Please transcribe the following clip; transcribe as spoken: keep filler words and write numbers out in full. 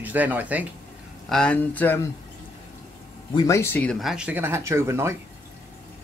Then, I think, and um, we may see them hatch. They're gonna hatch overnight.